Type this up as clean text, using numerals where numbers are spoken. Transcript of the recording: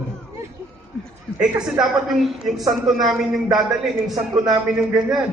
Eh kasi dapat yung santo namin yung dadalhin, yung santo namin yung ganyan.